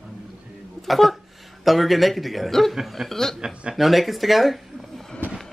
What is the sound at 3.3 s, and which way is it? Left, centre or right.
Speech, centre.